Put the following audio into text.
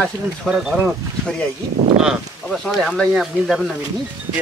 आश्रित छोरा घरमा छोरी आयो कि अब सधैँ हामीलाई यहाँ मिल्दा पनि नमिल्ने।